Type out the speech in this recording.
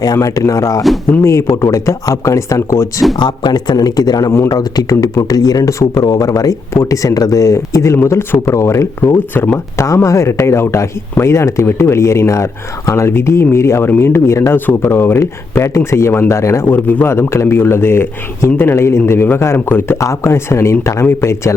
ஏமாற்றினாரா? உண்மையை போட்டு உடைத்த ஆப்கானிஸ்தான் கோச். ஆப்கானிஸ்தான் அணிக்கு எதிரான மூன்றாவது T20 போட்டியில் 2 சூப்பர் ஓவர் வரை போட்டி சென்றது. இதில் முதல் சூப்பர் ஓவரில் ரோஹித் சர்மா தாமாக ரிட்டையர்ட் அவுட் ஆகி மைதானத்தை விட்டு வெளியேறினார். ஆனால் விதியை மீறி அவர் மீண்டும் இரண்டாவது சூப்பர் ஓவரில் பேட்டிங் செய்ய வந்தார் என ஒரு விவாதம் கிளம்பியுள்ளது. இந்த நிலையில் இந்த விவகாரம் குறித்து ஆப்கானிஸ்தான் அணியின் தலைமை பயிற்சியாளர்